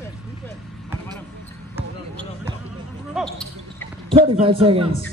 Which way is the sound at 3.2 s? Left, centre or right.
Centre.